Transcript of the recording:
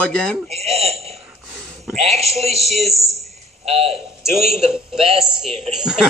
again? Yeah. Actually, she's doing the best here.